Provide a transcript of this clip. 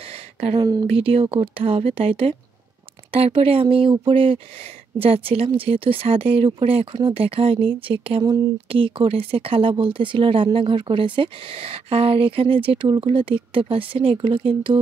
কারণ ভিডিও করতে হবে তাইতে। তারপরে আমি উপরে যাচ্ছিলাম, যেহেতু ছাদের উপরে এখনও দেখা হয়নি যে কেমন কি করেছে। খালা বলতেছিল রান্নাঘর করেছে। আর এখানে যে টুলগুলো দেখতে পাচ্ছেন এগুলো কিন্তু